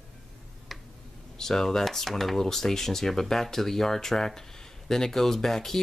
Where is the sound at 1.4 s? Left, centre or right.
Centre.